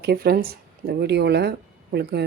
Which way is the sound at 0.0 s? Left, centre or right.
Right.